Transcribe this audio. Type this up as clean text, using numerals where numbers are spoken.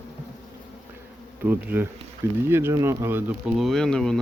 Тут вже під'їджено, але до половини вона.